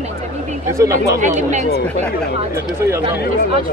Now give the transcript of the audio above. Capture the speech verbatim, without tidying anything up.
Elements, elements within the party that is.